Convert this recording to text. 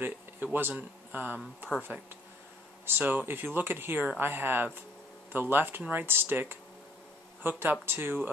It wasn't perfect. So if you look at here, I have the left and right stick hooked up to